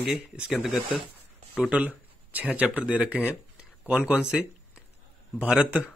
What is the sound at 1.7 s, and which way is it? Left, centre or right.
Speech, right.